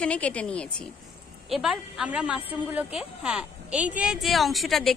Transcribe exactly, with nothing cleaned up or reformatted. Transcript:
কেটে নিয়েছি। এবার আমরা মাশরুমগুলোকে, হ্যাঁ, এই যে যে অংশটা।